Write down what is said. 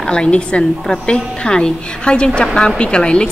កន្លែងនេះសិនប្រទេសថៃហើយយើងចាប់ដើមពីកន្លែងលេខ។